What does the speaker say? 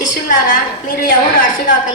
శిష్యులారా, మీరు ఎవరు అర్షికాకండి.